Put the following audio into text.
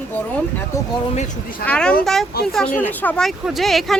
গরম, এত গরমে সুতি শাড়ি আরামদায়ক কিন্তু আসলে সবাই খোঁজে। এখানে।